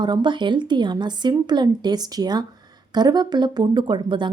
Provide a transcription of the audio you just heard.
ரொம்ப ஹெல்த்தியான simple and டேஸ்டியாக கருவேப்பிலை பூண்டு குழம்பு தாங்க.